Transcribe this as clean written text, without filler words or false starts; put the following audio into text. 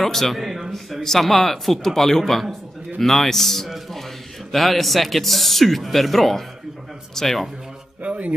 Också. Samma foto på allihopa. Nice. Det här är säkert superbra, säger jag. Jag har ingen.